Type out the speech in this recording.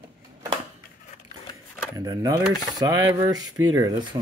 And another Cyberspeeder. This one